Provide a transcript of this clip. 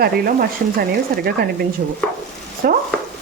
కర్రీలో మష్రూమ్స్ అనేవి సరిగ్గా కనిపించవు. సో